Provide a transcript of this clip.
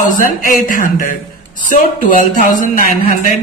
800. So 12,900.